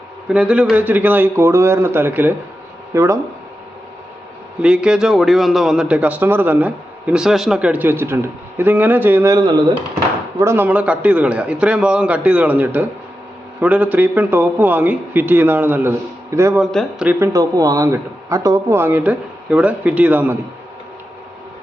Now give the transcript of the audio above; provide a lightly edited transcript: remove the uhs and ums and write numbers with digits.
പിന്നെ ഇതിൽ ഉപയോഗിച്ചിരിക്കുന്ന ഈ കോഡ് വയറിന്റെ തലക്കിൽ ഇവിടം ലീക്കേജോ ഒടിവോ എന്തോ വന്നിട്ട് കസ്റ്റമർ തന്നെ ഇൻസുലേഷനൊക്കെ അടിച്ചു വെച്ചിട്ടുണ്ട്. ഇതിങ്ങനെ ചെയ്യുന്നതിലും നല്ലത് ഇവിടെ നമ്മൾ കട്ട് ചെയ്ത് കളയുക. ഇത്രയും ഭാഗം കട്ട് ചെയ്ത് കളഞ്ഞിട്ട് ഇവിടെ ഒരു 3 പിൻ ടോപ്പ് വാങ്ങി ഫിറ്റ് ചെയ്യുന്നതാണ് നല്ലത്. ഇതേപോലത്തെ 3 പിൻ ടോപ്പ് വാങ്ങാൻ കിട്ടും. ആ ടോപ്പ് വാങ്ങിയിട്ട് ഇവിടെ ഫിറ്റ് ചെയ്താൽ മതി.